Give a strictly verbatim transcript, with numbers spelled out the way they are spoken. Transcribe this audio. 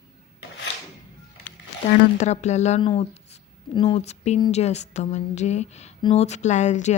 त्यानंतर आपल्याला knows nose pin जे असतं, म्हणजे नोज प्लायर जे.